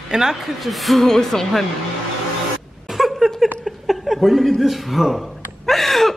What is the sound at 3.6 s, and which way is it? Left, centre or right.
Chuckle, centre.